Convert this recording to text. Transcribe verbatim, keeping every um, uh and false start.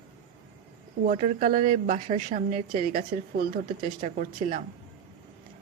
Water কালারে বাসার সামনের চেরি গাছের ফুল ধরতে চেষ্টা করছিলাম।